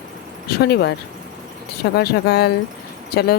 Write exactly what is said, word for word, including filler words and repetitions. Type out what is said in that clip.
শনিবার। সকাল সকাল চলো।